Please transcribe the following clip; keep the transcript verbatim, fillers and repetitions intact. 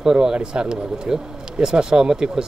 अगाडि सार्नु भएको थियो। यसमा सहमति खोज।